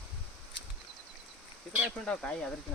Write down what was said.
ಇದ್ರ ಪಿಂಡವ್ ಕಾಯಿ ಅದ್ರಕಿನ.